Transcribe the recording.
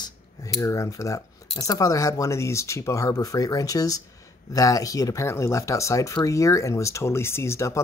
Here around for that. My stepfather had one of these cheapo Harbor Freight wrenches that he had apparently left outside for a year and was totally seized up on.